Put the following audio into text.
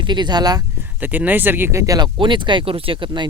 झाला तर ते नैसर्गिक आहे, त्याला कोणीच काही करू शकत नाही.